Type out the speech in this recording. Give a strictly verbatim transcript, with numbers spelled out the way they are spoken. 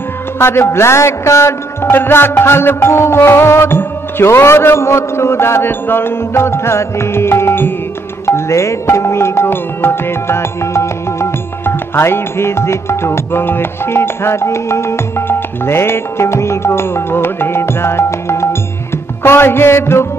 আর black card রাখাল কুয়োর চোর মথুরার দণ্ডধারী, let me go রে দারি, I visit to Banshidhari, let me go রে দারি। কহে।